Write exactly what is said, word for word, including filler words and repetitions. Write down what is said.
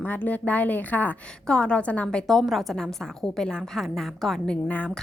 มารถเลือกได้เลยค่ะ ก่อนเราจะนำไปต้มเราจะนำสาคูไปล้างผ่านน้ำก่อนหนึ่งน้ำ